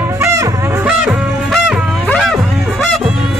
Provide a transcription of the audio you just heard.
(no speech)